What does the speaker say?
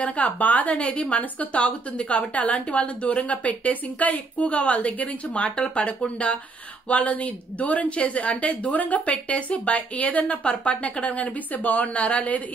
కనుక ఆ బాధ అనేది మనసుకు తాగుతుంది. కాబట్టి అలాంటి వాళ్ళని దూరంగా పెట్టేసి ఇంకా ఎక్కువగా వాళ్ళ దగ్గర నుంచి మాటలు పడకుండా వాళ్ళని దూరం చేసి, అంటే దూరంగా పెట్టేసి ఏదన్నా పొరపాటున ఎక్కడ కనిపిస్తే బాగున్నారా లేదు.